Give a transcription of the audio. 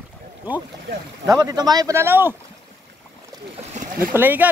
No? Dapat dito may padala oh. Nagpalaygan.